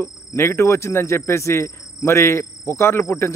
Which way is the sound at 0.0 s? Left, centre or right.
Left.